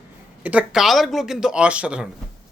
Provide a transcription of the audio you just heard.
এটা কালারগুলো কিন্তু অসাধারণ।